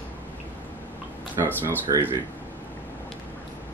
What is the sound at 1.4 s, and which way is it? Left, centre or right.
Speech, right.